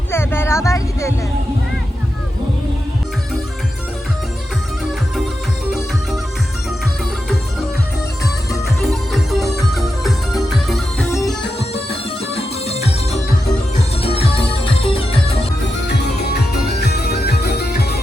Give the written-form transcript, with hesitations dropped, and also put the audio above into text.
Beraber gidelim.